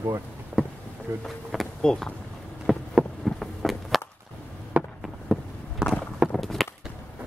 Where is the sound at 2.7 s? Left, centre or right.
Centre.